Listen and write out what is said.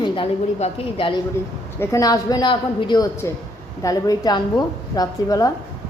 ডালি বড়ি বাকি, ডালি বড়ি এখানে আসবে না, এখন ভিডিও হচ্ছে। ডালি বড়িটা আনবো রাত্রিবেলা।